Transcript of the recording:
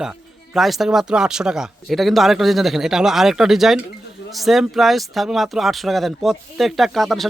Price থাকবে মাত্র 800 টাকা। এটা কিন্তু আরেকটা ডিজাইন দেখেন, এটা হলো আরেকটা design, same price থাকবে মাত্র 800 টাকা। দেন প্রত্যেকটা কাতান।